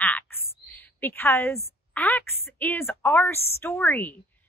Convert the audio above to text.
Acts, because Acts is our story.